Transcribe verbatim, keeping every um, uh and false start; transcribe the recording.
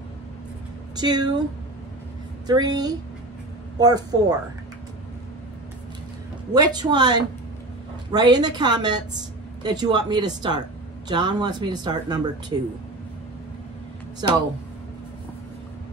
Two, three, or four? Which one? Write in the comments that you want me to start. John wants me to start number two. So.